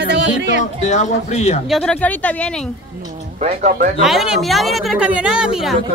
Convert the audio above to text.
De agua fría. Yo creo que ahorita vienen. Venga, venga. Ay, mira, viene otra camionada, mira.